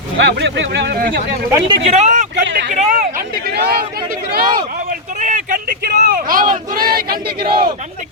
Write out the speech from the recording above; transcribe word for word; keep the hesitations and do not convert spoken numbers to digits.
கண்டிக்கிறோம், கண்டிக்கிறோம், கண்டிக்கிறோம், கண்டிக்கிறோம். காவல்துறையை கண்டிக்கிறோம். காவல்துறையை கண்டிக்கிறோம். கண்டி.